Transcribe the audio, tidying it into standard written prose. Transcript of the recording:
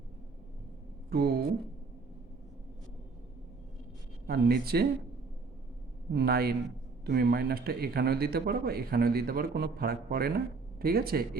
2 আর নিচে 9। তুমি মাইনাসটা এখানেও দিতে পারো বা এখানেও দিতে পারো, কোনো ফারাক পড়ে না, ঠিক আছে।